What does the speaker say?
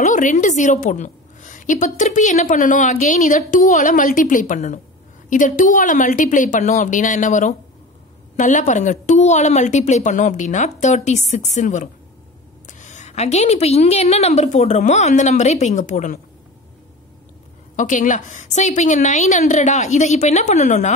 ரெண்டு ஜீரோ போடணும். இப்போ திருப்பி என்ன பண்ணணும்? அகெயின் இதை 2ஆல மல்டிப்ளை பண்ணணும். இதை 2ஆல மல்டிப்ளை பண்ணோம் அப்படின்னா என்ன வரும்? நல்லா பாருங்க, 2ஆல மல்டிப்ளை பண்ணோம் அப்படின்னா 36ன்னு வரும். அகெயின் இப்போ இங்க என்ன நம்பர் போடுறோமோ அந்த நம்பரை இப்போ இங்க போடணும். ஓகேங்களா? ஸோ இப்போ இங்க 900ஆ, இதை இப்போ என்ன பண்ணணும்னா